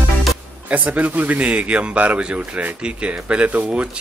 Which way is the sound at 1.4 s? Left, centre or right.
Right.